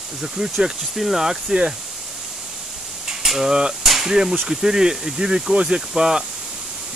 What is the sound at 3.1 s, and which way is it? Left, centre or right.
Mechanisms, centre.